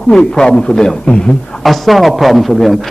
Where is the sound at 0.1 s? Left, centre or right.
Centre.